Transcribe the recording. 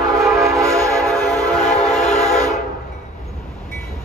(no speech)